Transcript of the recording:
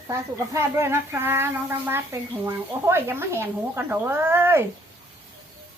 รักษาสุขภาพด้วยนะคะ น้องน้ำวัดเป็นห่วง โอ้ยอย่ามาแหนหูกันเถอะเว้ย